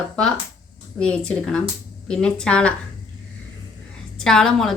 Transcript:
കപ്പ വേവിച്ചെടുക്കണം. പിന്നെ ചാള മുളക്.